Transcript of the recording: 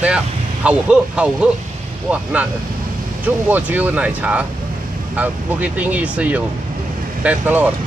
Teh 好喝好喝，哇，那中国就有奶茶啊，Bukittinggi 是有 teh telur。